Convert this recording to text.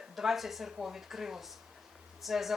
20 церков відкрилось. Це за.